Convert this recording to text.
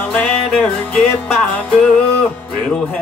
Lantern, get my gun. Little.